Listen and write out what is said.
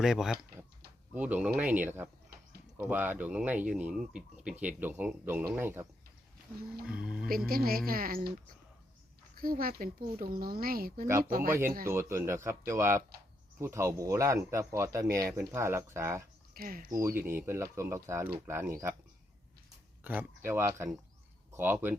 เลยบ่ครับ ปู่ดงหนองในนี่แหละครับ เพราะว่าดงหนองในอยู่นี่มันเป็นเขตดงของดงหนองในครับ เป็นจังไดค่ะ อัน คือว่าเป็นปู่ดงหนองในเพิ่น กับผม มีประวัติ บ่เห็นตัวตนนะครับ แต่ว่าผู้เฒ่าโบราณตาพ่อตาแม่เพิ่นพารักษา ค่ะ ปู่อยู่นี่เพิ่นรักสมรักษาลูกหลานนี่ครับ ครับ แต่ว่าคันขอเพิ่น